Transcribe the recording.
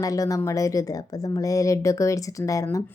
നമ്മുടെ ഒരു ഇത്. അപ്പോൾ നമ്മൾ ലഡുവൊക്കെ മേടിച്ചിട്ടുണ്ടായിരുന്നു.